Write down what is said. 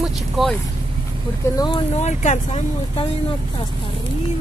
Chicol, porque no alcanzamos, está bien hasta arriba.